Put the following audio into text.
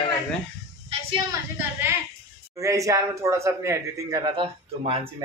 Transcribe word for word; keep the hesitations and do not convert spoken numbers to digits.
कर रहे हैं? ऐसे हम मजे कर रहे हैं। तो गाइस यार मैं थोड़ा सा अपनी एडिटिंग कर रहा था, तो मानसी।